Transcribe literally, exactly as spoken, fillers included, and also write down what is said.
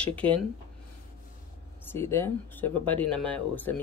Chicken. See there? So everybody in my house, them.